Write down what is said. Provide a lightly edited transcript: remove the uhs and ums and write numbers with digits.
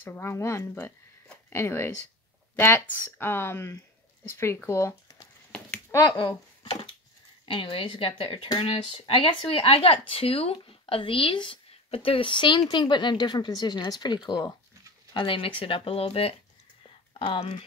The wrong one, but anyways, that's it's pretty cool. Uh-oh. Anyways, we got the Eternus. I guess I got two of these, but they're the same thing but in a different position. That's pretty cool how they mix it up a little bit.